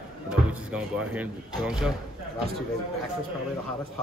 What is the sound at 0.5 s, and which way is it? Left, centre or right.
Speech, centre.